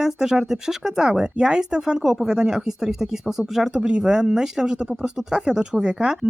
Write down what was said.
Częste żarty przeszkadzały. Ja jestem fanką opowiadania o historii w taki sposób żartobliwy. Myślę, że to po prostu trafia do człowieka.